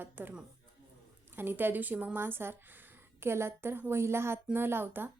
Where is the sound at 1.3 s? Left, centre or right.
Right.